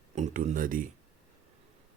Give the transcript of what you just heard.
ఉంటున్నది.